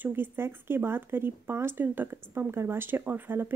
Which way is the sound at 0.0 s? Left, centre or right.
Right.